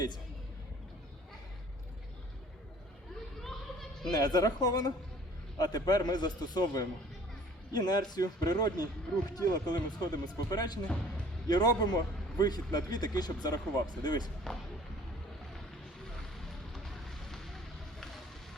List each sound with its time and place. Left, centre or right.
3.4 s a sound: centre
4.1 s speech: left
14.5 s speech: centre
16.4 s music: centre